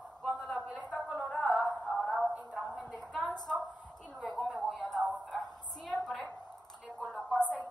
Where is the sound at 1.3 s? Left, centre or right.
Centre.